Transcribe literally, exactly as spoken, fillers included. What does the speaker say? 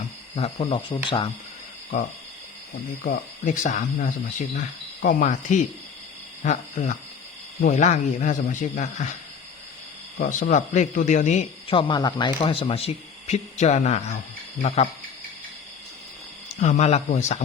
นะพ้นออกศูนย์สาม ก็ วันนี้ก็เลขสามนะสมาชิกนะก็มาที่ นะหลัก หน่วยล่างอีกนะสมาชิกนะอ่ะ ก็สำหรับเลขตัวเดียวนี้ชอบมาหลักไหนก็ให้สมาชิกพิจารณาเอานะครับ มาหลักหน่วยสาม